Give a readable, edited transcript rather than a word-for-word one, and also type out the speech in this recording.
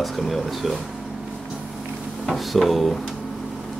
Coming out as well. So.